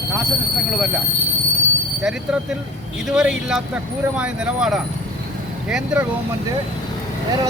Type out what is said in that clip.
നാശനഷ്ടങ്ങളുമെല്ലാം. ചരിത്രത്തിൽ ഇതുവരെ ഇല്ലാത്ത ക്രൂരമായ നിലപാടാണ് കേന്ദ്ര ഗവൺമെൻറ് കേരള.